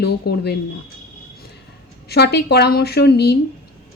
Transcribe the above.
লো করবেন না। সঠিক পরামর্শ নিন।